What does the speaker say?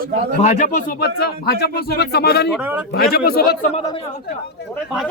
भाजपसोबत समाधानी आहात का?